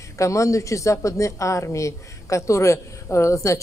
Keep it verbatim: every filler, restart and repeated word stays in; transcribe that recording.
Командующий Западной армией, которая, значит,